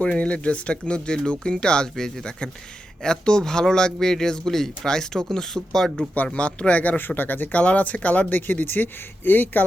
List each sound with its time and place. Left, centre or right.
0.2 s speech: left; by 6.1 s centre
6.2 s speech: left
7.0 s speech: left
7.5 s speech: left
7.8 s speech: left
8.3 s speech: left